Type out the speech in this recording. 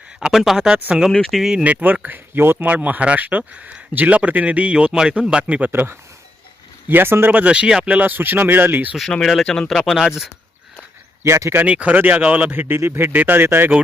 आपण पाहतात संगम news TV network, Yavatmal, Maharashtra. जिल्हा प्रतिनिधी, यवतमाळ येथून बातमीपत्र. या संदर्भात जशी आपल्याला सूचना मिळाली, सूचना मिळाल्याच्या नंतर आपण आज या ठिकाणी खरद या गावाला भेट दिली. भेट देता देता या गौडी.